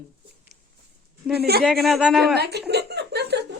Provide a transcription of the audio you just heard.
Nini bag na jana.